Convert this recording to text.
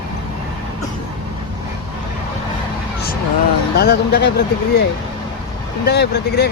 दादा, तुमच्या काय प्रतिक्रिया आहे? तुमच्या काय प्रतिक्रिया?